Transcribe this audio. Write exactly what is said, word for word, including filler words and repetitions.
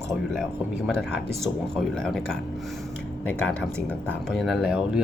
เขาอยู่แล้วเขามีมาตรฐานที่สูงของเขาอยู่แล้วในการ ในการทำสิ่งต่างๆ เพราะฉะนั้นแล้วเรื่อง